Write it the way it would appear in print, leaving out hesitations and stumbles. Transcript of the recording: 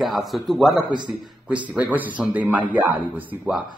Cazzo, e tu guarda questi sono dei maiali, questi qua.